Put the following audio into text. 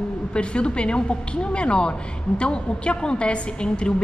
O perfil do pneu é um pouquinho menor. Então, o que acontece entre o